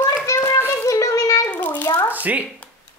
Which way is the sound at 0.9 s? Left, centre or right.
Left.